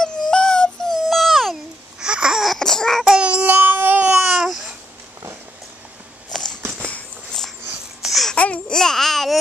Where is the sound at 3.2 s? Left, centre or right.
Centre.